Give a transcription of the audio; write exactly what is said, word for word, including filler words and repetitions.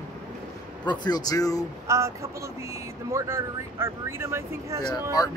Brookfield Zoo. Uh, a couple of the, the Morton Arboretum, I think, has one. yeah, Art